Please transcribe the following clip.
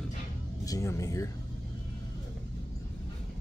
Gym in here.